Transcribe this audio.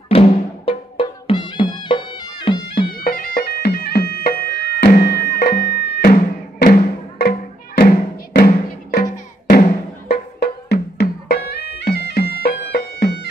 (no speech)